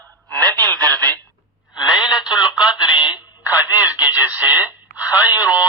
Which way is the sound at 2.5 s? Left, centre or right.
Centre.